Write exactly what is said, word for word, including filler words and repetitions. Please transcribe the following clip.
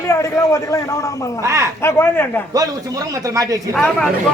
அடிக்கலாம், ஒதுக்கலாம், என்ன வேணாலும் பண்ணலாம். ஆ. ஆ, குழந்தை எங்க? தோல் ஊசி முருங்கை மரத்துல மாட்டி வச்சிருக்கேன். ஆமா, அது.